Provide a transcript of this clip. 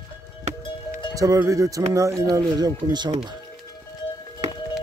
تابعوا الفيديو، نتمنى ينال إعجابكم ان شاء الله.